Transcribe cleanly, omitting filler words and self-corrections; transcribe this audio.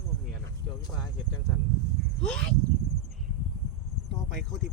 บ่แม่นดอก เจ้าอย่าว่าเฮ็ดจั่งซั้น ต่อไปเขาสิ